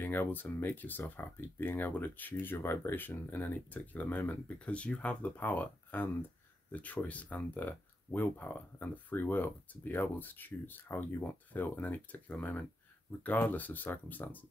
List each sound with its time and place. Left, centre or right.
0.0 s speech: left